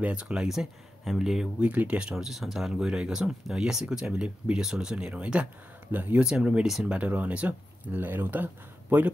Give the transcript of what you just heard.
ब्याचको लागि चाहिँ हामीले विकली टेस्टहरू चाहिँ सञ्चालन गरिरहेका छौँ। यसैको चाहिँ हामीले भिडियो सोल्युसन हेरौँ है त। ल, यो चाहिँ हाम्रो मेडिसिनबाट रहनेछ। ल हेरौँ त। पहिलो।